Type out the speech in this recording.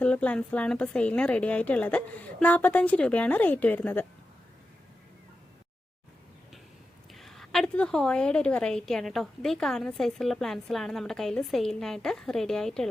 പ്ലാന്റ്സിലാണ് ഇപ്പോൾ സെയിലിന് റെഡി ആയിട്ടുള്ളത്. 45 രൂപയാണ് റേറ്റ് വരുന്നത്. അടുത്തത് ഹോയയുടെ ഒരു വെറൈറ്റിയാണ് കേട്ടോ. ഇതേ കാണുന്ന സൈസുള്ള പ്ലാന്റ്സിലാണ് നമ്മുടെ കയ്യിൽ സെയിലിനായിട്ട് റെഡി ആയിട്ടുള്ളത്.